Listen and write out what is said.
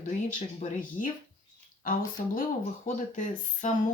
До інших берегів, а особливо виходити з.